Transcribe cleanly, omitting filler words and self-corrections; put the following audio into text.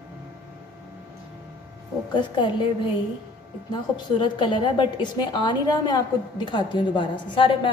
Focus कर ले भाई, इतना खूबसूरत कलर है, बट इसमें आ नहीं रहा। मैं आपको दिखाती हूँ दोबारा से सारे। मैं।